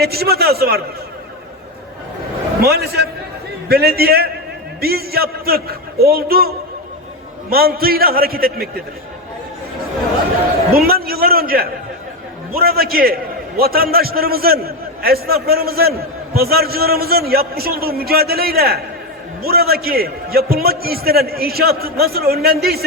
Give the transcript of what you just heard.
İletişim hatası vardır. Maalesef belediye biz yaptık oldu mantığıyla hareket etmektedir. Bundan yıllar önce buradaki vatandaşlarımızın, esnaflarımızın, pazarcılarımızın yapmış olduğu mücadeleyle buradaki yapılmak istenen inşaat nasıl önlendiyse